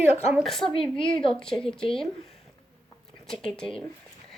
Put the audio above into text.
Yok ama kısa bir vlog çekeceğim. Çekeceğim.